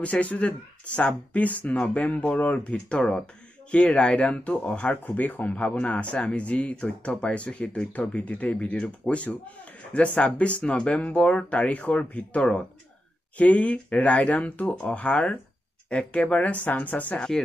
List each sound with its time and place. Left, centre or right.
0.0 s speech: left
5.0 s speech: left
14.7 s speech: centre
15.0 s speech: left